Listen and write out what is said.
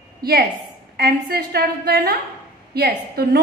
Yes, M से start होता है ना? यस, तो नो।